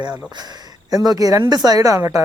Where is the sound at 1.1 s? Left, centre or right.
Right.